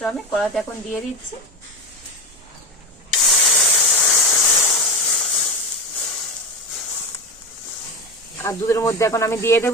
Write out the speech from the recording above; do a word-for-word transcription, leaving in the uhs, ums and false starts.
আমি কড়াতে এখন দিয়ে দিচ্ছি। আর দুধের মধ্যে এখন আমি দিয়ে দেবো।